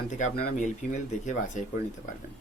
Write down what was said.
থেকে আপনারা male female দেখে বাছাই করে নিতে পারবেন।